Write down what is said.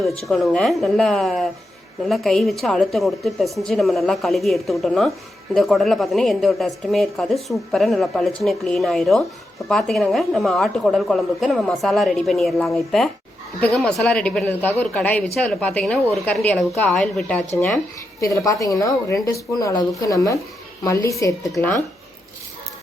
வச்சுக்கணுங்க. நல்லா நல்லா கை வச்சு அழுத்தம் கொடுத்து பிசைஞ்சு நம்ம நல்லா கழுவி எடுத்துக்கிட்டோம்னா இந்த குடலில் பார்த்தீங்கன்னா எந்த ஒரு டஸ்ட்டுமே இருக்காது. சூப்பராக நல்லா பளிச்சுன்னு க்ளீன் ஆயிரும். இப்போ பார்த்தீங்கன்னாங்க நம்ம ஆட்டு குடல் குழம்புக்கு நம்ம மசாலா ரெடி பண்ணிடலாங்க. இப்போங்க மசாலா ரெடி பண்ணுறதுக்காக ஒரு கடாய் வச்சு அதில் பார்த்தீங்கன்னா ஒரு கரண்டி அளவுக்கு ஆயில் விட்டாச்சுங்க. இப்போ இதில் பார்த்தீங்கன்னா ஒரு 2 ஸ்பூன் அளவுக்கு நம்ம மல்லி சேர்த்துக்கலாம்.